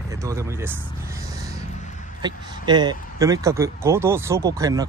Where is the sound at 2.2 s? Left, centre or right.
Centre.